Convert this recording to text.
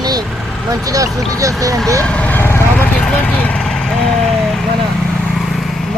మంచిగా శుద్ధి చేస్తాయండి. కాబట్టి ఇటువంటి మన.